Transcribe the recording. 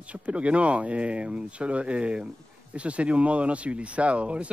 Yo espero que no. Eso sería un modo no civilizado.